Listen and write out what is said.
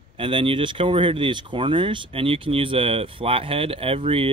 And then you just come over here to these corners and you can use a flathead. Every